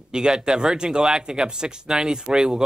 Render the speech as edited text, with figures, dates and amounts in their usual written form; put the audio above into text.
You got Virgin Galactic up 693. We'll go.